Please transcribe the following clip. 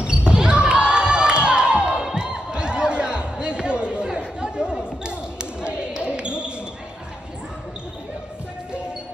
Nice, Gloria. Nice goal, Gloria.